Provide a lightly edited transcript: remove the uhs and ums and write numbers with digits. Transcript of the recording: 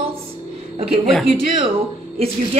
Okay, what you do is you get